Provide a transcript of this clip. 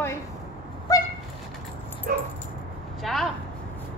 Job.